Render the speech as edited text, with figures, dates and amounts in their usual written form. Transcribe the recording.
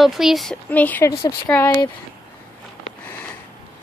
Please make sure to subscribe.